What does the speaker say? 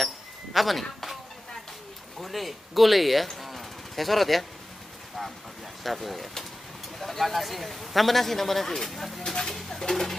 Apa nih? Gulai. Gulai ya. Saya sorot ya. Satu ya. Tambah nasi. Tambah nasi, tambah nasi.